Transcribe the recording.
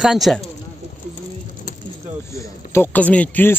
Qancha? 9200.